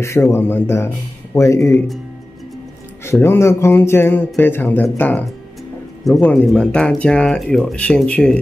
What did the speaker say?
是我们的卫浴，使用的空间非常的大。如果你们大家有兴趣。